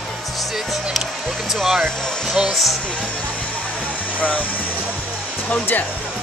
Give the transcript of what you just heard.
Welcome to our whole station from Tone Deaf.